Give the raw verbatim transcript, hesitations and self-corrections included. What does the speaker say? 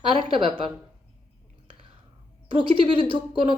আর একটা ব্যাপার, প্রকৃতি বিরুদ্ধ কোনো।